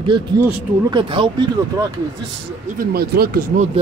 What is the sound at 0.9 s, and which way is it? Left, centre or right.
Speech, centre.